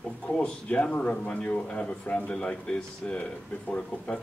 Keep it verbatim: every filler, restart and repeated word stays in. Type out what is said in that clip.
Of course, general, when you have a friendly like this uh, before a competitive.